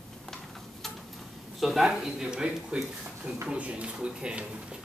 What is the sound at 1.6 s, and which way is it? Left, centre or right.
Speech, centre.